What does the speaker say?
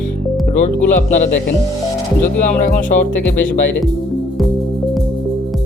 রোডগুলো আপনারা দেখেন, যদিও আমরা এখন শহর থেকে বেশ বাইরে।